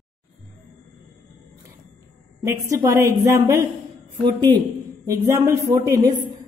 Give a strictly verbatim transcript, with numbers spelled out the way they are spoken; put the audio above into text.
Next பாரு example fourteen. Example fourteen is.